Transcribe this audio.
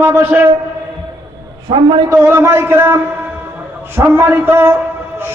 সমাবেশে সম্মানিত ওলামায়ে কেরাম, সম্মানিত।